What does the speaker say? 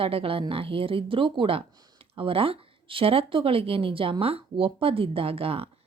ಒತ್ತಡಗಳನ್ನು ಹೇರಿದ್ರೂ ಕೂಡ ಅವರ ಷರತ್ತುಗಳಿಗೆ ನಿಜಾಮ ಒಪ್ಪದಿದ್ದಾಗ.